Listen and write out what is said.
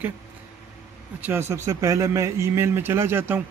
है। अच्छा, सबसे पहले मैं ईमेल में चला जाता हूँ।